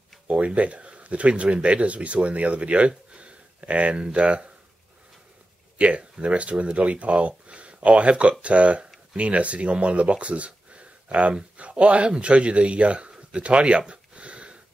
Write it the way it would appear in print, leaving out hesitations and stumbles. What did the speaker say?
Or in bed. The twins are in bed, as we saw in the other video. And, yeah, the rest are in the dolly pile. Oh, I have got Nina sitting on one of the boxes. Oh, I haven't showed you the tidy up.